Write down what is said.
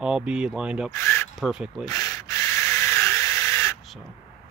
All be lined up perfectly. So.